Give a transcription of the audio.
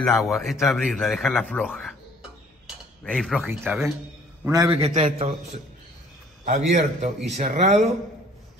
El agua, esta abrirla, dejarla floja. Ahí flojita, ¿ves? Una vez que está esto abierto y cerrado,